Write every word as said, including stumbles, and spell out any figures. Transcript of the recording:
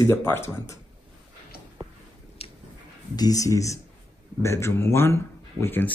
The apartment. This is bedroom one. We can